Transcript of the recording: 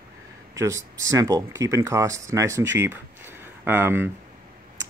Just simple, keeping costs nice and cheap.